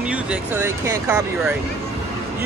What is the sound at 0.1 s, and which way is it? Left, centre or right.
Speech, centre.